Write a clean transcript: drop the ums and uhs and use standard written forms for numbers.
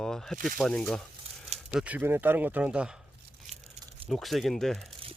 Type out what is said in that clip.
햇빛반인가. 저 주변에 다른 것들은 다 녹색인데.